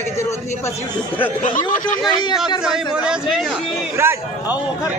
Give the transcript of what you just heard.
की जरूरत नहीं, बस यूट्यूब। यूट्यूब में ही एक्टर सही बोले भैया। राज। और ओकर।